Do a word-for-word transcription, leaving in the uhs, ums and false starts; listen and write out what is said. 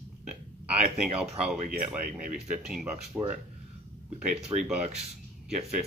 I think I'll probably get like maybe fifteen bucks for it. We paid three bucks, get fifteen.